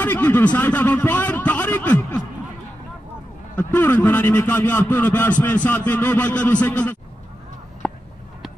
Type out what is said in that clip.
Side of umpire Tariq 2 run बनाने में कामयाब दोनों बैट्समैन, साथ में नो बॉल का भी सिग्नल।